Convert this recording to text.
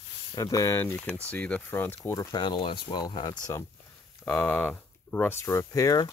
And then you can see the front quarter panel as well had some rust repair.